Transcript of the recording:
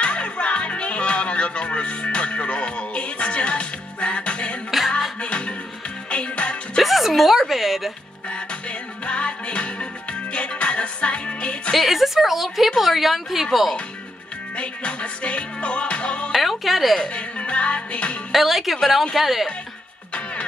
I don't get no respect at all. It's just Rappin' Rodney. Ain't rap This is morbid. Rappin' Rodney. Get out of sight. Is this for old people or young people? Make no mistake, I don't get it. I like it, but I don't get it.